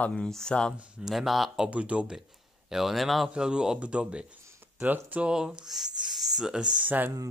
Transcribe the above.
Mísa nemá obdoby. Jo, nemá opravdu obdoby. Proto jsem